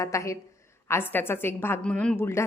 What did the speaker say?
जात आहेत. आज त्याचाच एक भाग म्हणून बुलढाणा.